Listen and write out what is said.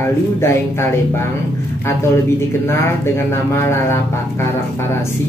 Lalu Daeng Talebang atau lebih dikenal dengan nama Lala Karang Parasi.